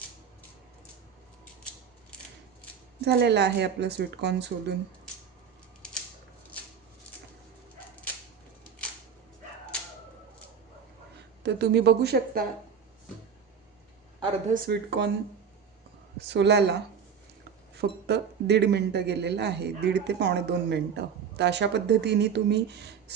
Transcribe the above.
झालेलं आहे आपलं स्वीटकॉर्न सोलून. तर तुम्ही बघू शकता अर्ध स्वीटकॉर्न सोलायला फक्त 1.5 मिनटं गेलेलं आहे, 1.5 ते 1.75 मिनटं. तर अशा पद्धतीने तुम्ही